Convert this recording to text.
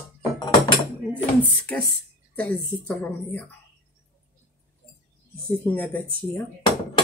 ندير نص كاس تاع الزيت الرومية، الزيت النباتية.